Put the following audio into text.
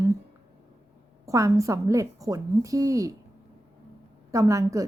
ความสำเร็จผลที่ กำลังเกิด